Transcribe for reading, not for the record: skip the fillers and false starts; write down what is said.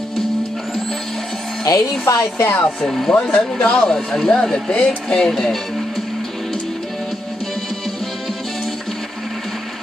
$85,100, another big payday.